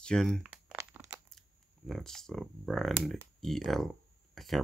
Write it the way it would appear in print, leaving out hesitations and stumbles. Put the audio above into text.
That's the brand EL. I can't.